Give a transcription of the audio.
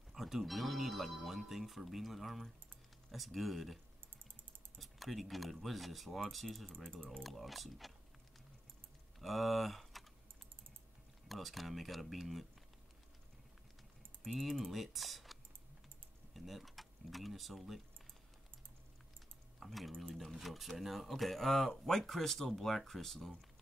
Oh, dude, we only need like one thing for beanlet armor. That's good. That's pretty good. What is this? Log suit? This is a regular old log suit. What else can I make out of beanlet? Beanlet. And that bean is so lit. I'm making really dumb jokes right now. Okay, white crystal, black crystal.